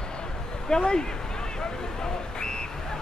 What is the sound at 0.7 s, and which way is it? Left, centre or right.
Speech, centre.